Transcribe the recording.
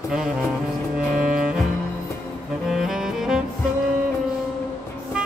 (no speech)